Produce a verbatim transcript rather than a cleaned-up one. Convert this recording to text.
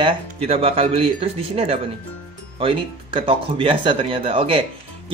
Ya, kita bakal beli. Terus di sini ada apa nih? Oh, ini ke toko biasa ternyata. Oke.